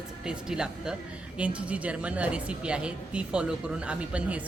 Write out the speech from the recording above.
Tasty लागतं. यांची जी German recipe आहे ती फॉलो करून आम्ही पण हे.